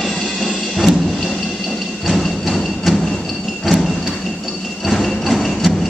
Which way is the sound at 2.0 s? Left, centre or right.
Centre.